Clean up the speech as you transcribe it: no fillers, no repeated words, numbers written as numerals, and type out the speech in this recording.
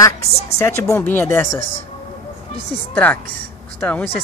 Sete bombinhas dessas. De Cistrax. Custa R$ 1,60.